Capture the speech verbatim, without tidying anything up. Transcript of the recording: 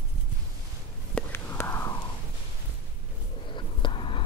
Slow, slow.